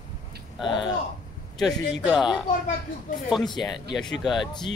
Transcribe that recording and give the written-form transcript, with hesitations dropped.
这是一个风险，也是个机。